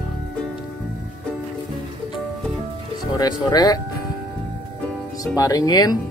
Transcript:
Sore-sore sparingin.